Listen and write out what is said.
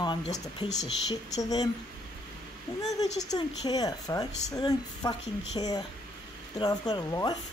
I'm just a piece of shit to them. You know, they just don't care, folks. They don't fucking care that I've got a life.